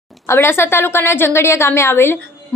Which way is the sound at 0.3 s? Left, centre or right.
Left.